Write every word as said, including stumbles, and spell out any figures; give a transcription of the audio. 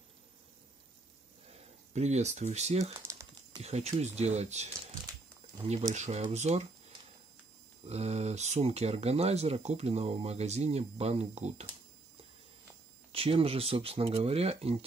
Приветствую всех и хочу сделать небольшой обзор э, сумки органайзера, купленного в магазине Banggood. Чем же, собственно говоря,